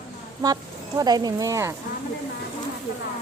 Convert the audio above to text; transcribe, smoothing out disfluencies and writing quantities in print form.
มัดเท่าใดนี่แม่